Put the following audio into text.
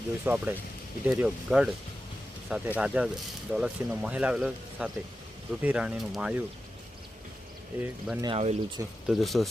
જોઈશું આપણે ઈડરિયો ગઢ, સાથે રાજા દૌલતસિંહનો મહેલ આવેલો, સાથે રૂઠી રાણીનું માળિયું એ બંને આવેલું છે. તો દોસ્તો.